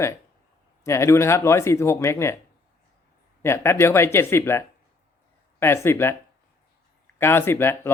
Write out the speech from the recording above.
เนี่ยให้ดูนะครับ146เมกเนี่ย แป๊บเดียวเข้าไป70แล้ว80แล้ว90แล้ว